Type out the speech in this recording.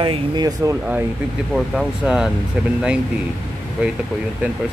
Ay Mio Soul ay 54,790. So ito po yung 10%